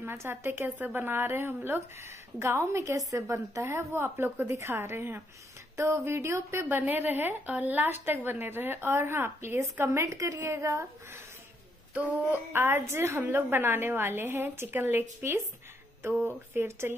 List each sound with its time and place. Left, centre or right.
0.0 s a woman's voice: right
6.7 s a woman's voice: right
11.9 s a woman's voice: right